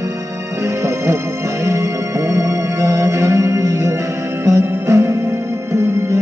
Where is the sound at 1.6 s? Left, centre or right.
Right.